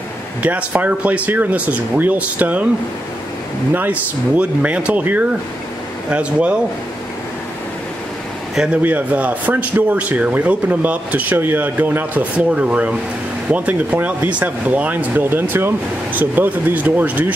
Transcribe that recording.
Gas fireplace here, and this is real stone. Nice wood mantle here as well. And then we have French doors here. We open them up to show you going out to the Florida room. One thing to point out, these have blinds built into them, so both of these doors do